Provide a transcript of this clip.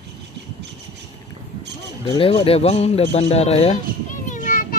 Udah lewat ya bang, udah bandara ya.